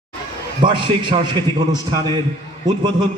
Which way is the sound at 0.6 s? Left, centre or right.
Centre.